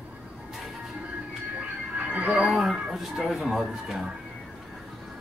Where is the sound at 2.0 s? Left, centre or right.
Right.